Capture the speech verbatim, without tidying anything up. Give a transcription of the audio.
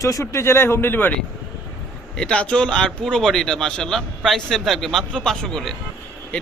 চৌষট্টি জেলায় home delivery. এটা আঁচল আর পুরো বডি এটা মাশাআল্লাহ। প্রাইস সেম থাকবে মাত্র পাঁচশো করে।